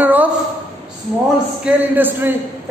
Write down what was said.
Of small scale industry.